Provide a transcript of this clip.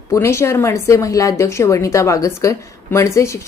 पुणे शहर मनसे महिला अध्यक्ष वनिता वागसकर, मनसे शिक्षक.